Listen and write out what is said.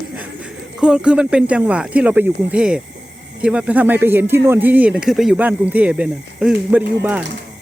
คือมันเป็นจังหวะที่เราไปอยู่กรุงเทพ ที่ว่าทำไมไปเห็นที่โน่นที่นี่นะคือไปอยู่บ้านกรุงเทพเนี่ยนะเออไม่ได้อยู่บ้าน